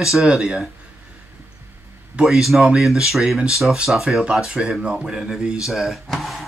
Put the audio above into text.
This earlier, but he's normally in the stream and stuff, so I feel bad for him not winning if he's.